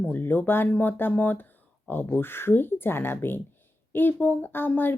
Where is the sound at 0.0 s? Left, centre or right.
Left.